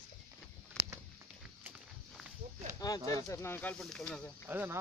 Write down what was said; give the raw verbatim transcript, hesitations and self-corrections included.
ஆ சரி சார், நான் கால் பண்ணி சொல்கிறேன் சார். அதுதான் நான்.